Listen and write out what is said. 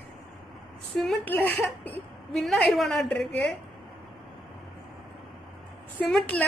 சிமெண்ட்ல win ஆயிடுவானாட்டு இருக்கு. சிமெண்ட்ல.